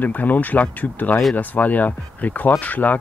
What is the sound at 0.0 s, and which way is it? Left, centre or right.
Speech, left.